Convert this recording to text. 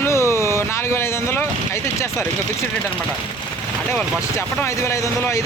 4500 అయితే ఇచ్చేస్తారు. ఇంకా ఫిక్స్డ్ రేట్ అనమాట. అంటే వాళ్ళు ఫస్ట్ చెప్పడం 5500, 5.